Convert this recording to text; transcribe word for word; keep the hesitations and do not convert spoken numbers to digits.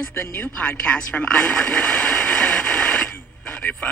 The new podcast from iHeartRadio.